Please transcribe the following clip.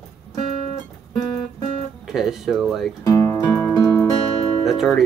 Okay, so like, that's already